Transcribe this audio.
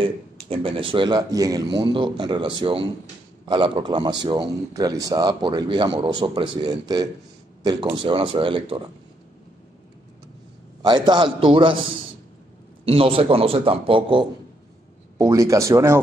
En Venezuela y en el mundo en relación a la proclamación realizada por Elvis Amoroso, presidente del Consejo Nacional Electoral. A estas alturas no se conoce tampoco publicaciones.